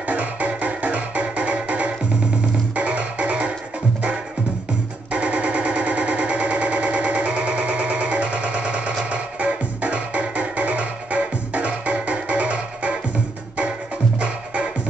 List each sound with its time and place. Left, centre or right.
0.0 s music: right
5.1 s a sound: right
9.1 s music: right
14.2 s music: right